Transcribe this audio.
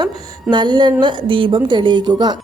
നല്ലെണ്ണ ദീപം തെളിയിക്കുക.